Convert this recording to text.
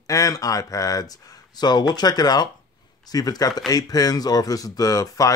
and iPads. So we'll check it out, see if it's got the 8 pins or if this is the 5